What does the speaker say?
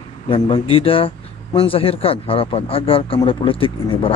Dan Baginda menzahirkan harapan agar kemelut politik ini berakhir.